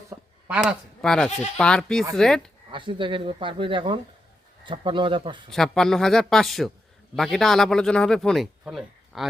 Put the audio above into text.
পার আছে। পার আছে। Per piece rate? 80 দেখে নেবে। পার পিস এখন 56,500। 56,500। বাকিটা আলাপ আলোচনা হবে ফোনে। ফোনে।